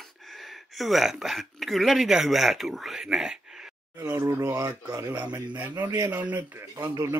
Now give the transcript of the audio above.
Hyväpä. Kyllä niitä hyvää tulee, näin. Siellä on ruudun aikaa, siellä menee. No siellä on nyt pantu ne.